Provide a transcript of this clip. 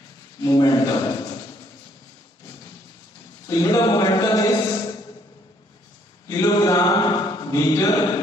Momentum. So unit of momentum is kilogram meter.